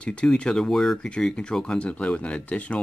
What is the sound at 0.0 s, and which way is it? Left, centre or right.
Speech, centre.